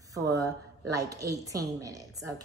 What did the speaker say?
for like 18 minutes, okay?